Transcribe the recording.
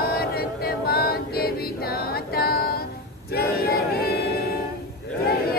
Bharat Bhagya Vidhata, Jaya He.